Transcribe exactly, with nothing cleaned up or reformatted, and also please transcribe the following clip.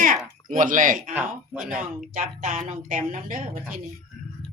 ก งวดแรก เอา ครับงวดแรก พี่น้องจับตาน้องแต้มน้ำเด้อว่าที่นี่